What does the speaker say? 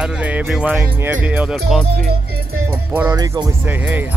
Saturday, everyone in every other country. From Puerto Rico, we say, hey,